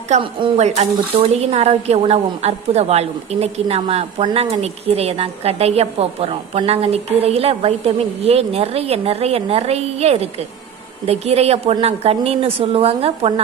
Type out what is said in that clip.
வணக்கம். உங்கள் அன்பு தோழியின் ஆரோக்கிய உணவும் அற்புத வாழ்வும். இன்னைக்கு நாம பொன்னாங்கண்ணி கீரையை தான் கடைய போகிறோம். பொன்னாங்கண்ணி கீரையில் வைட்டமின் ஏ நிறைய நிறைய நிறைய இருக்கு. இந்த கீரையை பொன்னாங்கண்ணின்னு சொல்லுவாங்க,.